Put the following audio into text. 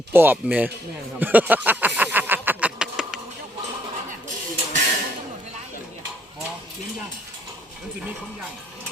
ปอบแหม่ แม่นครับ เสียงย่างมันจะมีคนย่าง